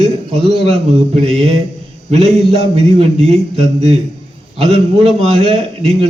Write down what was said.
11ஆம் வகுப்பிலேயே விலையில்லா மிதிவண்டியை தந்து அதன் மூலமாக நீங்கள்.